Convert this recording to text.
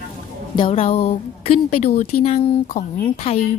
เดี๋ยวเราขึ้นไปดูที่นั่งของไทย